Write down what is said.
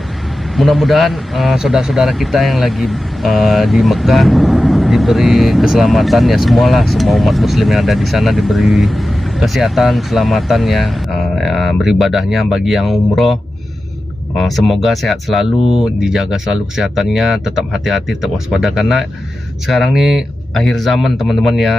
Mudah-mudahan saudara-saudara kita yang lagi di Mekah diberi keselamatan ya, semualah, semua umat muslim yang ada di sana diberi kesehatan, keselamatan ya, beribadahnya. Bagi yang umroh, semoga sehat selalu, dijaga selalu kesehatannya, tetap hati-hati, tetap waspada, karena sekarang ini akhir zaman teman-teman ya.